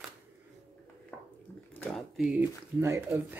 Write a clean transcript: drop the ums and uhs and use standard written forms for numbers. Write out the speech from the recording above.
Got the Knight of